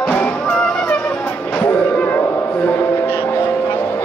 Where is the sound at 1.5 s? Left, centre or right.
Left.